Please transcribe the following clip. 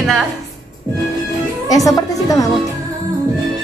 Esa partecita me gusta.